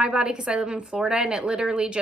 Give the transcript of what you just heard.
My body because I live in Florida and it literally just